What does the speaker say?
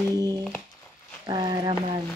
Para mag